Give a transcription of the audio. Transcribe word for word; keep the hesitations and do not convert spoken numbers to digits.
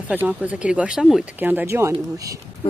Fazer uma coisa que ele gosta muito, que é andar de ônibus.